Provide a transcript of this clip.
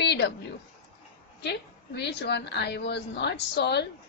Okay, which one I was not solved.